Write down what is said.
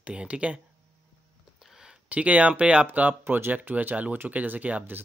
हैं। ठीक है, यहाँ पे आपका प्रोजेक्ट जो है चालू हो चुका है, जैसे कि आप देख सकते।